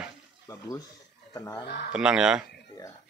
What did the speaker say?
Bagus, tenang. Tenang ya. Ya.